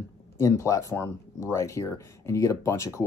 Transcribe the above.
In platform right here, and you get a bunch of cool